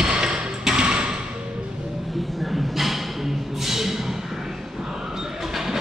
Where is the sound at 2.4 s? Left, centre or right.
Centre.